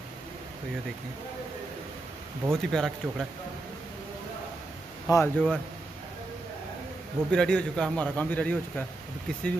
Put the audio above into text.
तो ये देखिए बहुत ही प्यारा चौकड़ा है। हाल जो है वो भी रेडी हो चुका है, हमारा काम भी रेडी हो चुका है। अब किसी भी।